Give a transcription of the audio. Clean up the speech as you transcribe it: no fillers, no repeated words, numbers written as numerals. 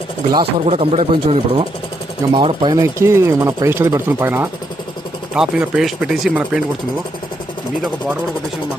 Glass work కూడా complete అయిపోయింది చూడండి. ఇప్పుడు ఇక మావాడు పైన ఎక్కి మన పేస్ట్ అది పెడుతుంది. పైన టాప్ మీద పేస్ట్ పెట్టేసి మన పెయింట్ కొడుతుంది. మీద ఒక బార్డర్ కూడా కొట్టేసి.